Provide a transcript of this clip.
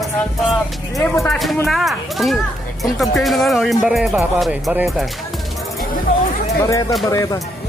Sige, butasin mo na. Tungkab kayo ng ano, yung bareta, pare. Bareta. Bareta, bareta.